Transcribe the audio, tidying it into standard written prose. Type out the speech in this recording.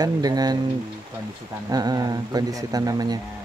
Dengan kondisi tanamannya. Kondisi tanamannya.